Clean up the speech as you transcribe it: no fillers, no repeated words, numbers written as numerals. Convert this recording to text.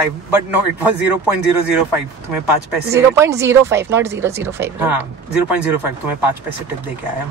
But no, it was 0.005. तुम्हें 5 पैसे। 0.05, not 005. हाँ, 0.05. तुम्हें 5 पैसे टिप दे के आया।